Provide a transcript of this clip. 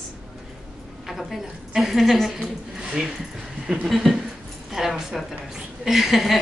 A capela. Sí. Para vosotros.